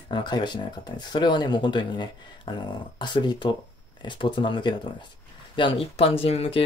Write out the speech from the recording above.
買いはしなかったんです。それはね、もう本当にね、アスリート、スポーツマン向けだと思います。で、一般人向け。